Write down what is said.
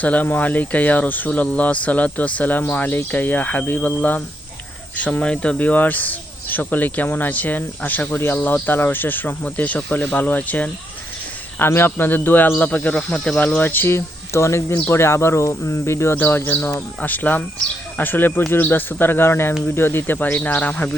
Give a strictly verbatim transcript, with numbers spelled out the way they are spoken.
আসসালামু আলাইকা ইয়া রসুলাল্লাহ, সালাতু আসসালামু আলাইকা ইয়া হাবিবাল্লাহ। সম্মানিত ভিউয়ার্স, সকলে কেমন আছেন? আশা করি আল্লাহ তাআলার অশেষ রহমতে সকলে ভালো আছেন। আমি আপনাদের দোয়া আল্লাহ পাকের রহমতে ভালো আছি। তো অনেকদিন পরে আবারও ভিডিও দেওয়ার জন্য আসলাম। আসলে প্রচুর ব্যস্ততার কারণে আমি ভিডিও দিতে পারি না, আর আমার।